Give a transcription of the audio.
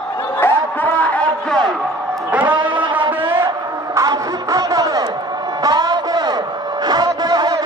এক ঘোড়া একজন ঘোড়াওয়ালা বাদে আর শিক্ষক বাদে দয়া করে সব।